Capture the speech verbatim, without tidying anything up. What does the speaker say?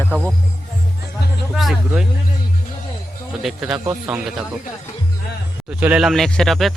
দেখাবো খুব শীঘ্রই। তো দেখতে থাকো, সঙ্গে থাকো। তো চলে এলাম নেক্সট সেট আপে।